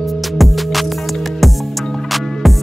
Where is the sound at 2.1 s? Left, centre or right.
Centre.